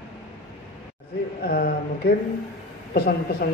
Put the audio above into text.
Mungkin pesan-pesan.